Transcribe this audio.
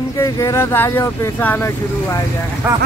उनके गैरत आ जाए और पैसा आना शुरू आ जाए।